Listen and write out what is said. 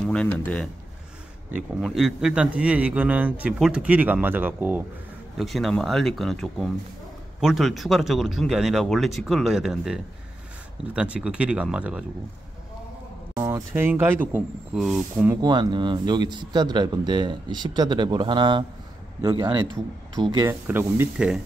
고문했는데 이 고문 일단 뒤에 이거는 지금 볼트 길이가 안 맞아 갖고 역시나 뭐 알리 거는 조금 볼트를 추가적으로 준 게 아니라 원래 지걸 넣어야 되는데 일단 지금 길이가 안 맞아 가지고 체인 가이드 고무구안은 여기 십자 드라이버인데 이 십자 드라이버로 하나 여기 안에 두 개 그리고 밑에.